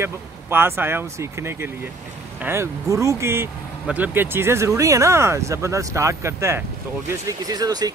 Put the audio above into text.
पास आया हूँ सीखने के लिए। हैं, गुरु की मतलब कि चीज़ें ज़रूरी है ना, जब बंदा स्टार्ट करता है तो ऑब्वियसली किसी से तो सीख।